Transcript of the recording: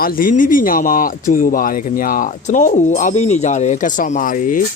လင်းနည်းပညာမှာကြိုဆိုပါတယ်ခင်ဗျာ။ကျွန်တော်ကိုအားပေးနေကြတဲ့ customer တွေ။